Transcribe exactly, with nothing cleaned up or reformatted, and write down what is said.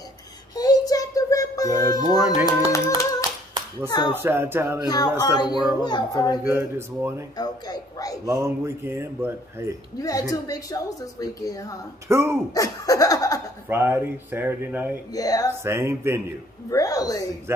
Hey, Jack the Ripper. Good morning. What's how, up, Chi-Town and the rest of the world? You? I'm feeling good this morning. Okay, great. Long weekend, but hey. You had two big shows this weekend, huh? Two. Friday, Saturday night. Yeah. Same venue. Really? Exactly.